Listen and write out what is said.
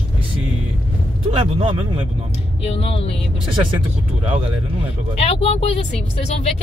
Esse... Tu lembra o nome? Eu não lembro o nome. Eu não lembro. Não sei se é centro cultural, galera. Eu não lembro agora. É alguma coisa assim. Vocês vão ver que